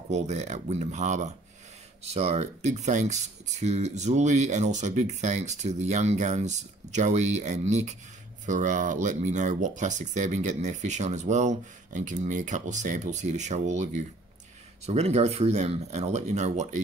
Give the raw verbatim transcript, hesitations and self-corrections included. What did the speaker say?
Wall there at Wyndham Harbour. So big thanks to Zuli, and also big thanks to the young guns, Joey and Nick, for uh, letting me know what plastics they've been getting their fish on as well, and giving me a couple of samples here to show all of you. So we're gonna go through them and I'll let you know what each